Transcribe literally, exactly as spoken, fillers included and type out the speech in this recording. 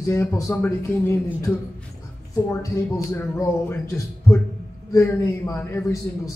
Example, somebody came in and took four tables in a row and just put their name on every single